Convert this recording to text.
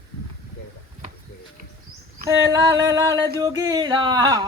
હે લાલ લાલ જોગીડા.